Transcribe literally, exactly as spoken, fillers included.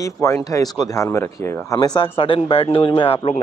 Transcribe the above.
Point है, इसको ध्यान में रखिएगा। हमेशा sudden bad news में आप लोग।